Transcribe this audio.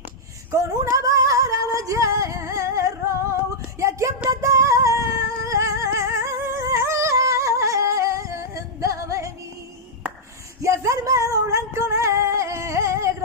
Con una vara de hierro, y a quien pretenda venir y hacerme lo blanco negro.